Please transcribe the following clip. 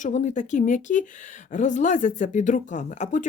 Що вони такі м'які, розлазяться під руками, а потім.